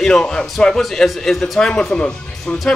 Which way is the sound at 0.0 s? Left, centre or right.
Centre.